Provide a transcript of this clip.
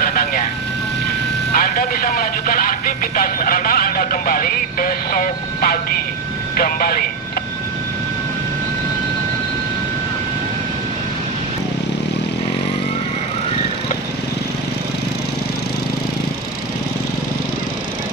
Renangnya. Anda bisa melanjutkan aktivitas renang Anda kembali besok pagi. Kembali.